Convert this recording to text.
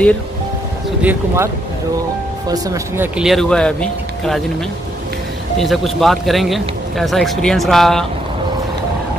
सुधीर कुमार जो first semester का clear हुआ है अभी क्राइजीन में, तो इनसे कुछ बात करेंगे कैसा एक्सपीरियंस रहा।